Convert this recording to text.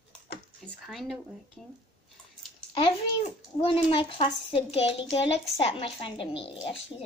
It's kind of working. Everyone in my class is a girly girl except my friend Amelia. She's